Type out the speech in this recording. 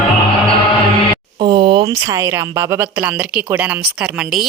ఓం సాయిరాం. బాబా భక్తులందరికీ కూడా నమస్కారం అండి.